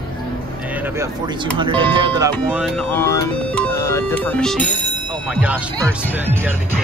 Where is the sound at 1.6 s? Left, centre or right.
Centre.